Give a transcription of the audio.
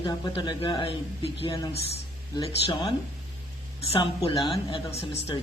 Dapat talaga ay bigyan ng leksyon, sampulan, etong si Mr.